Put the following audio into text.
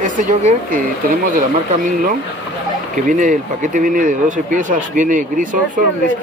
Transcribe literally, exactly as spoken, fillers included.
Este jogger que tenemos de la marca Minglong, que viene, el paquete viene de doce piezas, viene gris Oxford, gris.